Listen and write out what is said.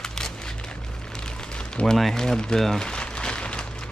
When I had the